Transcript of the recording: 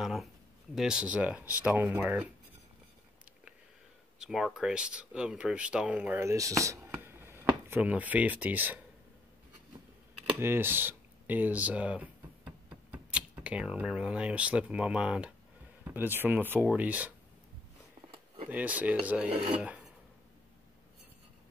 This is a stoneware. It's Marcrest oven-proof stoneware. This is from the 50s. This is, can't remember the name, it's slipping my mind, but it's from the 40s. This is a